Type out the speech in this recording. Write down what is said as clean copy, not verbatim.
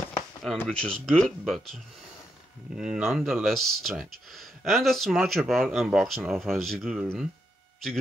And which is good, but nonetheless strange. And that's much about unboxing of a Zigurn.